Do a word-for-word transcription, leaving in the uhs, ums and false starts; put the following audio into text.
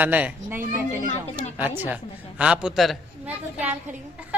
आना है? नहीं, मैं चले जाऊँ। अच्छा हाँ पुत्र। मैं तो तैयार खड़ी हूँ।